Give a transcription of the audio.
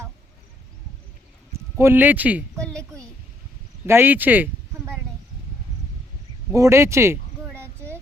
कोल्हेची. कोल्हेकुई. गाईचे. हंबरडे. घोड्याचे. घोड्याचे.